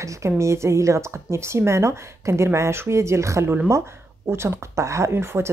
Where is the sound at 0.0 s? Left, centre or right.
Right.